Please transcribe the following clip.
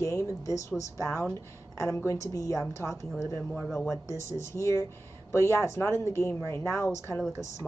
Game, this was found, and I'm going to be talking a little bit more about what this is here. But yeah, it's not in the game right now. It was kind of like a small